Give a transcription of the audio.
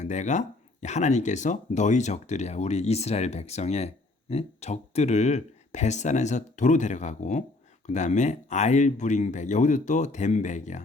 내가 하나님께서 너희 적들이야. 우리 이스라엘 백성의 적들을 벳산에서 도로 데려가고 그 다음에 I'll bring back, 여기도 또 them back이야.